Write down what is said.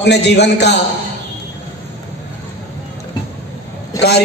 अपने जीवन का कार्य।